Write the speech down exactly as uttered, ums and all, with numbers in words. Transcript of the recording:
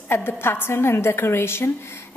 At the pattern and decoration.